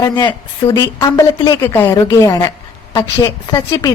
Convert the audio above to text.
പറഞ്ഞ് സുധി അമ്പലത്തിലേക്ക് കയറുകയാണ്. പക്ഷേ സച്ചി.